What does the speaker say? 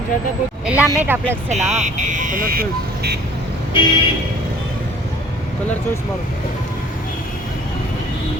எல்லாமே double எக்ஸ்எலா? Colour choice, colour choice மாறும்.